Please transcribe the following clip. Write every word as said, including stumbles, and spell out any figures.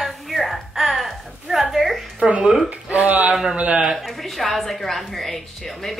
Your uh, brother. From Luke? Oh, I remember that. I'm pretty sure I was like around her age too. Maybe.